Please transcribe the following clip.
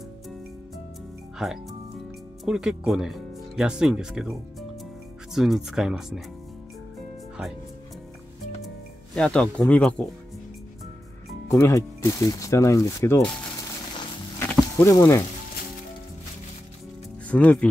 はい。これ結構ね、安いんですけど、普通に使えますね。はい。で、あとはゴミ箱。ゴミ入ってて汚いんですけど、これもね、スヌーピー。